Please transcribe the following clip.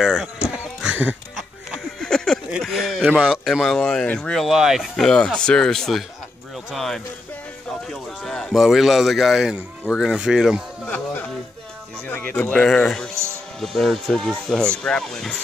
Am I lying? In real life. Yeah, seriously. Real time. How killer's that? But we love the guy and we're gonna feed him. He's gonna get the bear. The bear took his stuff. Scraplings.